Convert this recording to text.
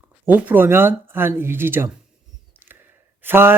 5%면 한 이 지점.